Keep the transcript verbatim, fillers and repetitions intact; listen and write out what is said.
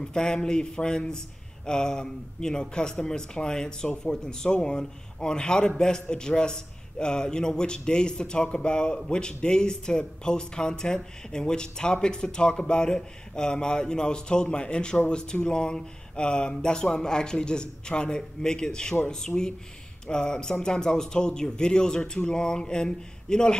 Family, friends, um, you know, customers, clients, so forth and so on, on how to best address, uh, you know, which days to talk about, which days to post content, and which topics to talk about it. Um, I, you know, I was told my intro was too long. Um, that's why I'm actually just trying to make it short and sweet. Uh, sometimes I was told your videos are too long, and you know,